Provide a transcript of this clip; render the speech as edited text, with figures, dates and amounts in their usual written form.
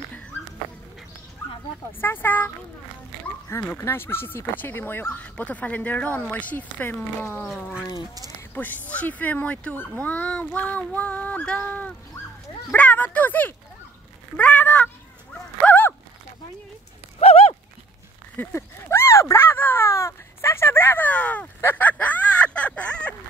Sasa! Ha, më knaq me shi si i pëlqevi moj, po të falenderon, moj, shife moj. Po shife moj tu, ua, ua, ua, da. Bravo, Tuzi! Bravo! Uhu! Uhu! Oh, bravo! Sasha, bravo!